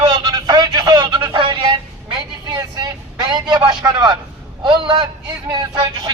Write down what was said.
Olduğunu, sözcüsü olduğunu söyleyen meclis üyesi, belediye başkanı var. Onlar İzmir'in sözcüsü.